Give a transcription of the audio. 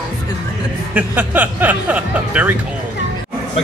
Very cold.